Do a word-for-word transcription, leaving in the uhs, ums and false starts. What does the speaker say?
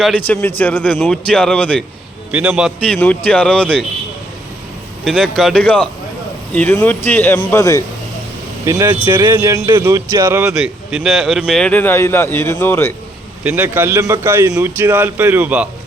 ചെമ്മീൻ ചെറുത് നൂറ്റി അറുപത്, പിന്നെ മത്തി നൂറ്റി അറുപത്, പിന്നെ കടുക ഇരുന്നൂറ്റി എൺപത്, പിന്നെ ചെറിയ ഞണ്ട് നൂറ്റി അറുപത്, പിന്നെ ഒരു മേടിൻ അയില ഇരുന്നൂറ്, പിന്നെ കല്ലുമ്മക്കായി നൂറ്റി നാൽപ്പത് രൂപ.